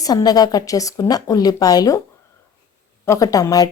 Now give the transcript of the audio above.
సన్నగా కట్ చేసుకున్న ఉల్లిపాయలు, ఒక టమాటో.